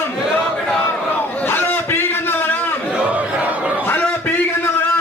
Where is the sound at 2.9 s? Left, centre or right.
Centre.